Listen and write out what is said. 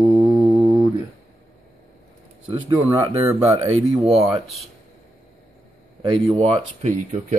So it's doing right there about 80 watts. 80 watts peak, okay.